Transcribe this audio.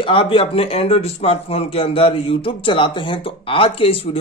आप भी अपने एंड्रॉइड स्मार्टफोन के अंदर यूट्यूब चलाते हैं तो आज के इस वीडियो।